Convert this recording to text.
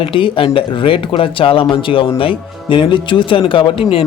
And rate కూడా చాలా మంచిగా ఉన్నాయి. నేను వెళ్ళి చూశాను కాబట్టి నేను.